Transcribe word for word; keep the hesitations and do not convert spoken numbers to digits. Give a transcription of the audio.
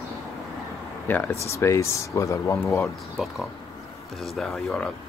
Yeah, it's space weather, one word, dot com. This is the U R L.